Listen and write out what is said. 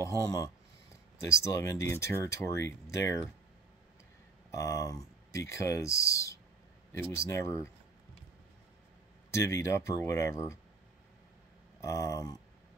Oklahoma, they still have Indian Territory there because it was never divvied up or whatever.